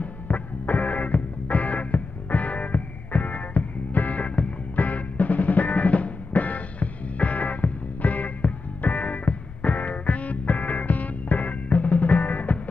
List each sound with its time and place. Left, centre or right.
0.0 s music: left